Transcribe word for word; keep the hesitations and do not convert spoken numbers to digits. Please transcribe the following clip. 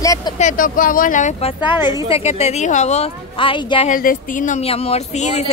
Le to- te tocó a vos la vez pasada y dice que te dijo a vos, ay, ya es el destino, mi amor, sí, dice.